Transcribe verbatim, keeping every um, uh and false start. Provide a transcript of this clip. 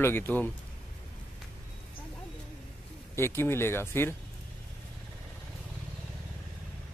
लोगी तुम? एक ही मिलेगा फिर।